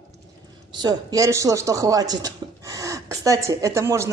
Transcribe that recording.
Все, я решила, что хватит. Кстати, это можно